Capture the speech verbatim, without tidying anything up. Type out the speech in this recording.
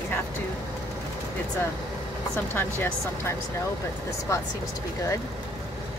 You have to. It's a sometimes yes, sometimes no, but the spot seems to be good.